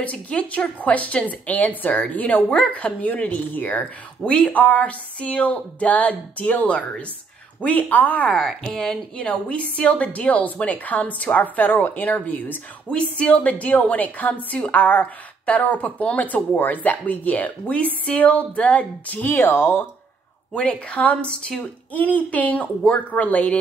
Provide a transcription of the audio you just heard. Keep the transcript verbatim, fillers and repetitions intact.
To get your questions answered. You know, we're a community here. We are seal the dealers. We are. And, you know, we seal the deals when it comes to our federal interviews. We seal the deal when it comes to our federal performance awards that we get. We seal the deal when it comes to anything work related.